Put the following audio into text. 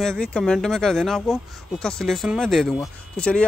Comment में कर देना, आपको उसका सोल्यूशन मैं दे दूंगा। तो चलिए।